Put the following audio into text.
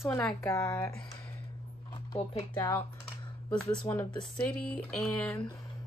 This one I got, well, picked out, was this one of the city, and